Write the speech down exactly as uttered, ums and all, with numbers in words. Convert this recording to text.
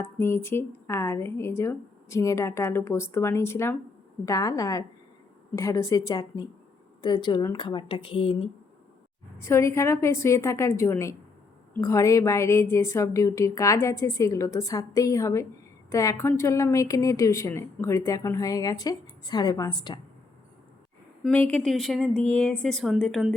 নিয়েছি, আর এই যে ঝিঙে ডাঁটা আলু পোস্ত বানিয়েছিলাম, ডাল আর ঢ্যাঁড়সের চাটনি। তো চলুন খাবারটা খেয়ে নিই। শরীর খারাপ হয়ে শুয়ে থাকার জো নেই, ঘরে বাইরে যেসব ডিউটির কাজ আছে সেগুলো তো সারতেই হবে। তো এখন চললাম মেয়েকে নিয়ে টিউশনে। ঘড়িতে এখন হয়ে গেছে সাড়ে পাঁচটা। মেয়েকে টিউশনে দিয়ে এসে সন্ধে টন্ধে।